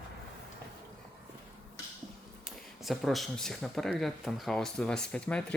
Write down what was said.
Запрошуємо всіх на перегляд, таунхаус 125 метрів.